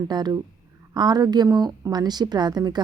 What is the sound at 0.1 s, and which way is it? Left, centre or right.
A woman's voice, centre.